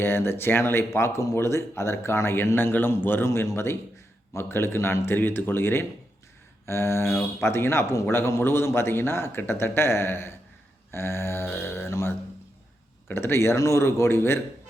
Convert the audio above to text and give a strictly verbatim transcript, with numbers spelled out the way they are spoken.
இந்த சேனலை பார்க்கும் பொழுது அதற்கான எண்ணங்களும் வரும் என்பதை மக்களுக்கு நான் தெரிவித்துக் கொள்கிறேன். பார்த்திங்கன்னா அப்போ உலகம் முழுவதும் பார்த்திங்கன்னா கிட்டத்தட்ட நம்ம கிட்டத்தட்ட இரநூறு கோடி பேர்.